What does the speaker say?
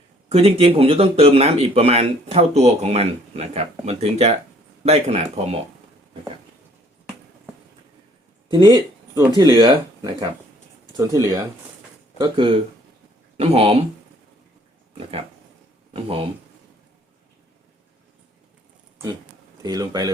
คือจริงๆ ผมจะต้องเติมน้ำอีกประมาณเท่าตัวของมันนะครับ มันถึงจะได้ขนาดพอเหมาะนะครับ ทีนี้ส่วนที่เหลือนะครับ ส่วนที่เหลือ ก็คือ น้ำหอม นะครับ น้ำหอม เทลงไปเลย